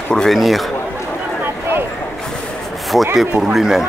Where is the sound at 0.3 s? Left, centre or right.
Centre.